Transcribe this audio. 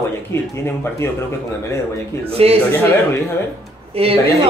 Guayaquil, tiene un partido creo que con Emelec de Guayaquil, ¿no? ¿Lo irías a ver? ¿Lo irías a ver?